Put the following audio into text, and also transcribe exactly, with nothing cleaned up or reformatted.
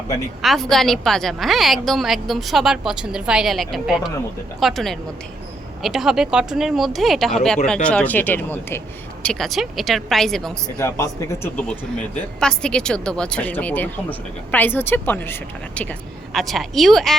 আফগানি। আফগানি পাজামা, হ্যাঁ, একদম একদম সবার পছন্দের ভাইরাল একটা প্যান্ট। কটনের মধ্যে এটা। কটনের মধ্যে এটা হবে, কটনের মধ্যে এটা হবে আপনার উপরেরটা জর্জেটের মধ্যে। ঠিক আছে, এটার প্রাইস এবং এটা পাঁচ থেকে চোদ্দ বছর মেয়েদের। পাঁচ থেকে চোদ্দ বছরের মেয়েদের। পনেরোশো টাকা। প্রাইস হচ্ছে পনেরোশো টাকা, ঠিক আছে। আচ্ছা, ইউ.